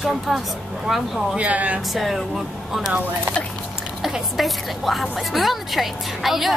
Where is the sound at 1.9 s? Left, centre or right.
Centre.